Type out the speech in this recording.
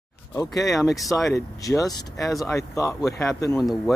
Okay, I'm excited. Just as I thought would happen when the